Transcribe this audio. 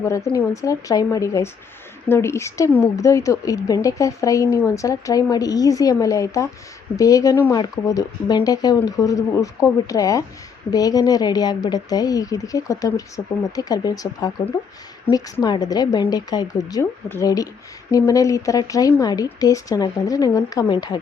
ಬರುತ್ತೆ. ನೀವು ಒಂದ್ಸಲ ಟ್ರೈ ಮಾಡಿ ಗೈಸ್. ನೋಡಿ, ಇಷ್ಟೇ ಮುಗ್ದೋಯ್ತು ಇದು ಬೆಂಡೆಕಾಯಿ ಫ್ರೈ. ನೀವು ಒಂದ್ಸಲ ಟ್ರೈ ಮಾಡಿ, ಈಸಿ ಆಮೇಲೆ ಆಯಿತಾ, ಬೇಗನೂ ಮಾಡ್ಕೋಬೋದು. ಬೆಂಡೆಕಾಯಿ ಒಂದು ಹುರ್ಕೊಬಿಟ್ರೆ ಬೇಗನೆ ರೆಡಿ ಆಗಿಬಿಡುತ್ತೆ. ಈಗ ಇದಕ್ಕೆ ಕೊತ್ತಂಬರಿ ಸೊಪ್ಪು ಮತ್ತು ಕರಿಬೇವಿನ ಸೊಪ್ಪು ಹಾಕ್ಕೊಂಡು ಮಿಕ್ಸ್ ಮಾಡಿದ್ರೆ ಬೆಂಡೆಕಾಯಿ ಗೊಜ್ಜು ರೆಡಿ. ನಿಮ್ಮ ಮನೇಲಿ ಈ ಥರ ಟ್ರೈ ಮಾಡಿ, ಟೇಸ್ಟ್ ಚೆನ್ನಾಗಿ ಬಂದರೆ ನಂಗೊಂದು ಕಮೆಂಟ್ ಹಾಕಿ.